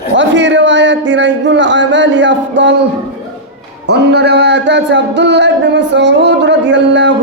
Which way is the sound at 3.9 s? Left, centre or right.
Right.